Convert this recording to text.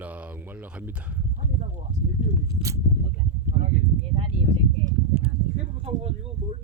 말락말락합니다. 계단이 이렇게.